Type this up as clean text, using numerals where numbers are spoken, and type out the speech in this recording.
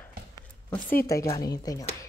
Let's see if they got anything out here.